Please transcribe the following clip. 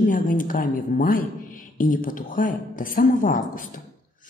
Огоньками в мае и не потухает до самого августа.